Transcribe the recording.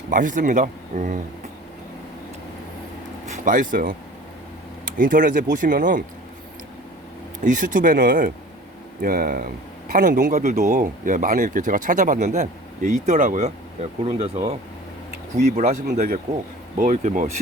맛있습니다. 맛있어요. 인터넷에 보시면은 이 스투벤을 파는 농가들도 많이 이렇게 제가 찾아봤는데 있더라고요. 그런 데서 구입을 하시면 되겠고, 뭐 이렇게 뭐.